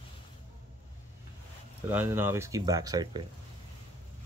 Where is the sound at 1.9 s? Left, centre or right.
Centre.